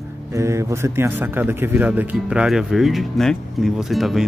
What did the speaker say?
Você tem a sacada que é virada aqui para a área verde, né? Nem você tá vendo.